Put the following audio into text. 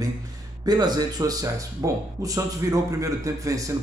pelas redes sociais. Bom, o Santos virou o primeiro tempo vencendo.